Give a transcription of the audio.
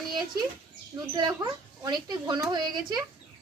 নিয়েছি। দুধটা দেখো অনেকটাই ঘন হয়ে গেছে।